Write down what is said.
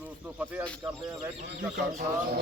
دوستو، فتح عرض کردے آ۔ واہگرو جی کا خالصہ۔